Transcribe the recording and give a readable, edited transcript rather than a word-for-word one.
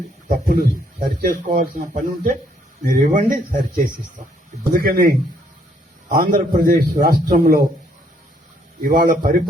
తప్పులు సరిచేసుకోవాల్సిన పని ఉంటే మీరు ఇవ్వండి, సరిచేసిస్తాం. అందుకని ఆంధ్రప్రదేశ్ రాష్ట్రంలో ఇవాళ.